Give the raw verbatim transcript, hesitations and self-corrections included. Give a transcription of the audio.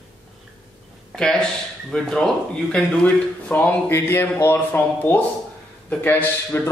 Cash withdrawal. You can do it from A T M or from P O S, the cash withdrawal.